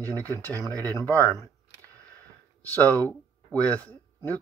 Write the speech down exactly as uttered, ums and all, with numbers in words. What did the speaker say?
In a contaminated environment. So with